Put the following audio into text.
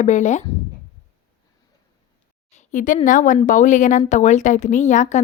ಬೇಳೆ. ಇದನ್ನು ಒಂದು ಬೌಲಿಗೆ ನಾನು ತಗೊಳ್ತಾ ಇದ್ದೀನಿ. ಯಾಕಂದರೆ.